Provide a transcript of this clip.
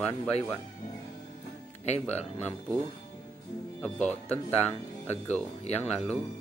One by one. Able, mampu. About, tentang. Ago, yang lalu.